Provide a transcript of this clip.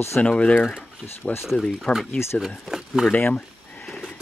Over there, just west of the, pardon me, east of the Hoover Dam.